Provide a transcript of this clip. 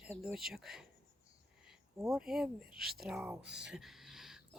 Рядочок. Вореберштраус.